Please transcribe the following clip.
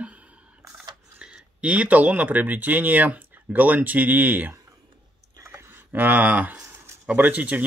И талон на приобретение галантереи. Обратите внимание.